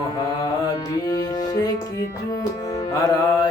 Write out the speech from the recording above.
মহাবিশ্বে কিছু হারাই।